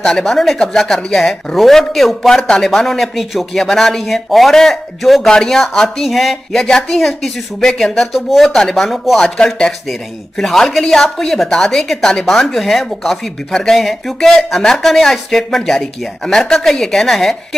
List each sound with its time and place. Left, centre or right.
0.0 s speech: centre
6.6 s speech: centre
7.1 s speech: centre
8.5 s speech: centre
8.7 s speech: centre
9.2 s speech: centre
9.7 s speech: centre